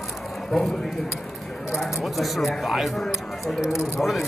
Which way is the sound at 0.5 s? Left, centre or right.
Centre.